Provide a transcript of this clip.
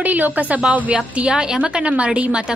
ಲೋಕಸಭಾ ವ್ಯಾಪ್ತಿಯ ಯಮಕನಮರಡಿ ಮತ.